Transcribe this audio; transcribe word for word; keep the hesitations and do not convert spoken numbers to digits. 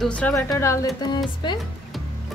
दूसरा बैटर डाल देते हैं इस पर।